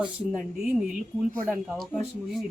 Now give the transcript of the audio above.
వచ్చిందండి, మీ ఇల్లు కూలిపోవడానికి అవకాశం ఉంది. మీరు.